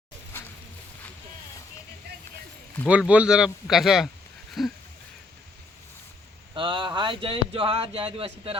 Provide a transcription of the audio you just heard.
बोल बोल जरा कशा. हाय, जय जोहार, जय आदिवासी. तर.